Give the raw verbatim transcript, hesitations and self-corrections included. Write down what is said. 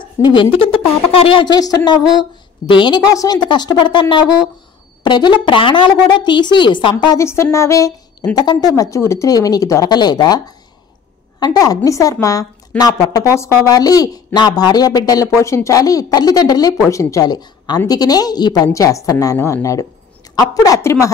నువ్వెందుకింత పాపకార్యాలు చేస్తున్నావు? దేనికోసం ఇంత కష్టపడుతున్నావు? ప్రజల ప్రాణాలు కూడా తీసి సంపాదిస్తున్నావే, ఇంతకంటే మంచి వృత్తి ఏమి నీకు దొరకలేదా అంటే అగ్నిశర్మ, నా పొట్ట పోసుకోవాలి, నా భార్య బిడ్డల్ని పోషించాలి, తల్లిదండ్రుల్ని పోషించాలి, అందుకనే ఈ పని చేస్తున్నాను అన్నాడు. అప్పుడు అత్రి మహర్షి